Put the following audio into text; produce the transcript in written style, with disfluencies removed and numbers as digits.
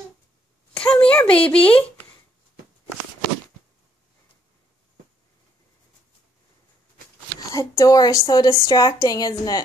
Come here, baby. That door is so distracting, isn't it?